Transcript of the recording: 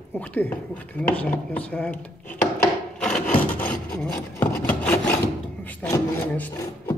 Ух ты, назад, назад. Вот. Вставили на место.